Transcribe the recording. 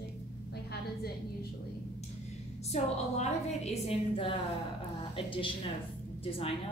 Like, how does it usually? So a lot of it is in the addition of design.